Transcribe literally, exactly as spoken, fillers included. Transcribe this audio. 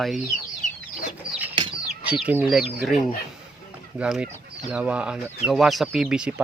Chicken leg ring gamit gawa, gawa sa P V C.